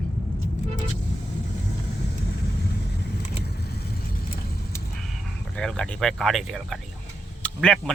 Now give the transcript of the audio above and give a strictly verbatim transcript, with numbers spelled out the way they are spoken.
રેલગાડી ભાઈ, કાળી રેલગાડી, બ્લેક.